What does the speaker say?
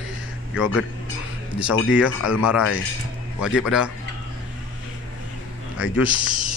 Yogurt di Saudi ya, Almarai. Wajib ada. Air jus.